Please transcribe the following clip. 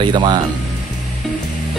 Teman.